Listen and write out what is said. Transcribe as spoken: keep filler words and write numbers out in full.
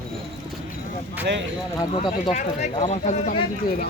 খাজনা তো আপনার দশ টাকাই, আমার খাজনা তো আমার দিতে হবে।